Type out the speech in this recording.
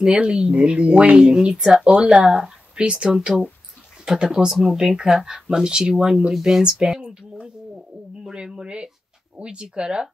Nelly. Nelly. We nyita Ola, please tonto, fata pose nk'umubenka, manukira iwanyu muri Benz Benz. Nkunda umuhungu muremure w'igikara.